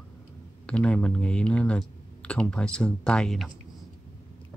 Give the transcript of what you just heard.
Cái này mình nghĩ nó là không phải sơn tay đâu.